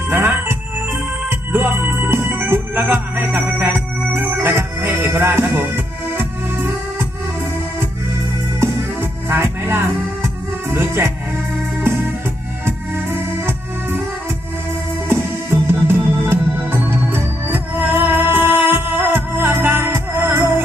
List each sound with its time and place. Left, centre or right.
0.1 s music: right
3.6 s organ: right
8.6 s music: right
12.6 s music: right
15.0 s music: right